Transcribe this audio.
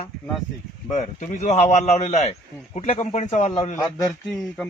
नाशिक. बर, तुम्ही जो हा वाल लावलेला आहे, कुठल्या कंपनीचा वाल लावलेला हा आहे? धरती.